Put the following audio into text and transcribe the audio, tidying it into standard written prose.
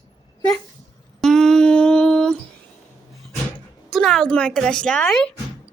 Heh. Bunu aldım arkadaşlar.